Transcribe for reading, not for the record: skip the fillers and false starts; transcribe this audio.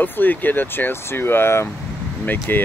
Hopefully get a chance to make a